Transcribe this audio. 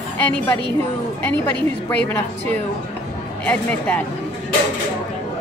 Anybody who's brave enough to admit that.